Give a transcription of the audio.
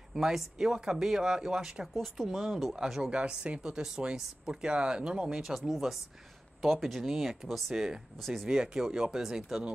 Mas eu acabei, eu acho que acostumando a jogar sem proteções, porque normalmente as luvas top de linha que vocês vê aqui eu apresentando.